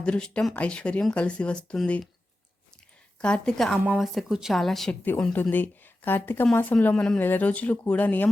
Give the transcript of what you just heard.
అదృష్టం, ఐశ్వర్యం కలిసి వస్తుంది. కార్తీక అమావాస్యకు చాలా శక్తి ఉంటుంది. కార్తీక మాసంలో మనం నెల రోజులు కూడా నియమ